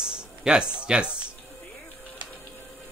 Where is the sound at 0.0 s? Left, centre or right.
Centre.